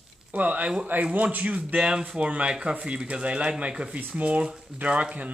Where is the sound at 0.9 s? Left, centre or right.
Right.